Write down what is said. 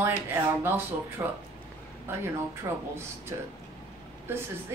Our muscle troubles to. These